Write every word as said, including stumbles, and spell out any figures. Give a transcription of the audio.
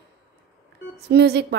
Music.